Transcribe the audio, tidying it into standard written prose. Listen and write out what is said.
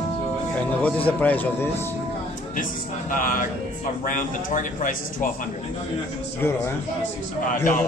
And what is the price of this? This is around, the target price is 1,200 Euro, eh? Dollars.